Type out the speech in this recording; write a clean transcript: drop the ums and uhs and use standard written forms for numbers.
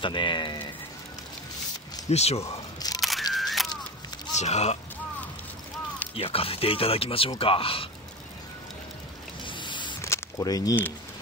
たね。よいしょ。じゃあ、焼かせていただきましょうか。これに。